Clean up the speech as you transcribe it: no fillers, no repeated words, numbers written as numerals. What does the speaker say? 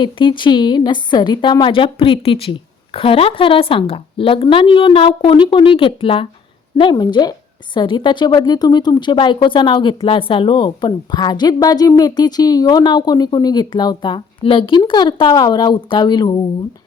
मेथीची न सरिता माझ्या प्रीतीची. खरा खरा सांगा, लग्नान यो नाव कोणी कोणी घेतला? नाही म्हणजे सरिताचे बदली तुम्ही तुमचे बायकोचं नाव घेतला असाल हो, पण भाजीत भाजी मेथीची यो नाव कोणी कोणी घेतला होता? लगीन करता वावरा उतावील होऊन.